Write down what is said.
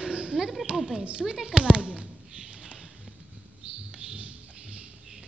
No te preocupes, súbete al caballo.